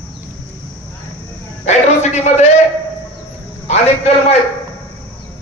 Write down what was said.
Atrocity मध्ये अनेक कलम आहेत.